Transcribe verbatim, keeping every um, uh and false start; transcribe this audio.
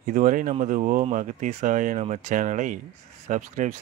இதுவரை நமது ஓம் அகத்தீசாய நம சேனலை சப்ஸ்கிரைப்.